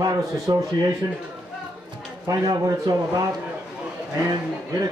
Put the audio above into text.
Pilots Association. Find out what it's all about and get a